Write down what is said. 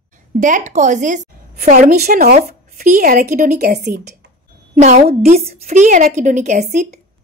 That causes formation of free arachidonic acid. Now this free arachidonic acid